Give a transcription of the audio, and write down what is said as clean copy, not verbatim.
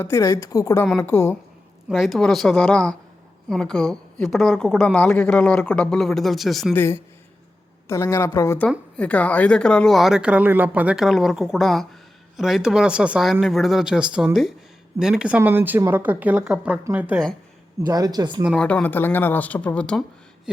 ప్రతి రైతుకు కూడా మనకు రైతు భరోసా ద్వారా మనకు ఇప్పటి వరకు కూడా 4 ఎకరాల వరకు డబ్బులు విడుదల చేసింది తెలంగాణ ప్రభుత్వం. ఇక 5 ఎకరాలు, 6 ఎకరాలు, ఇలా 10 ఎకరాల వరకు కూడా రైతు భరోసా సాయాన్ని విడుదల చేస్తుంది. దీనికి సంబంధించి మరొక కీలక ప్రకటన అయితే జారీ చేస్తుందన్నమాట మన తెలంగాణ రాష్ట్ర ప్రభుత్వం.